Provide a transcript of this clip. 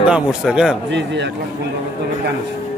দাম উঠছে কেন? জি জি, 1,15,000 টাকার দাম উঠছে।